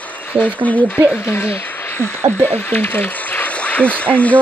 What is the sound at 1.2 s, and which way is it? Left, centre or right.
Speech, left.